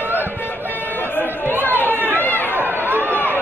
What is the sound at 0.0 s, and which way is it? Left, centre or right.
Vehicle, right.